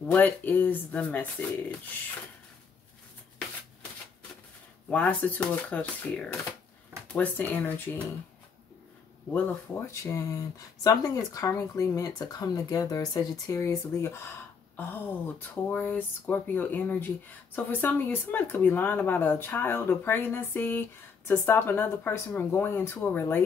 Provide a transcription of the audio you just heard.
What is the message? Why is the Two of Cups here? What's the energy? Wheel of Fortune. Something is karmically meant to come together. Sagittarius, Leo. Oh, Taurus, Scorpio energy. So for some of you, somebody could be lying about a child, a pregnancy, to stop another person from going into a relationship.